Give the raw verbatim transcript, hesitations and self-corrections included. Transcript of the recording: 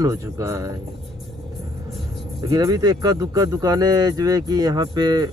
हो चुका है। लेकिन अभी तो इक्का दुक्का दुकानें जो है कि यहाँ पे।